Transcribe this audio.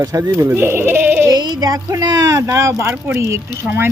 সাজিয়ে ফেলেছে পুরো। এই দেখো না, দাঁড়াও বার করি, একটু সময়।